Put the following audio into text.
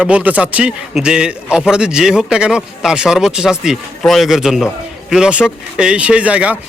বলতে চাচ্ছি যে অপরাধী যে হোক না কেন তার সর্বোচ্চ শাস্তি প্রয়োগের জন্য। প্রিয় দর্শক, এই সেই জায়গা।